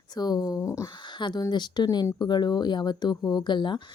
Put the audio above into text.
So ಅದೊಂದಷ್ಟು ನೆನಪುಗಳು ಯಾವತ್ತೂ ಹೋಗಲ್ಲ.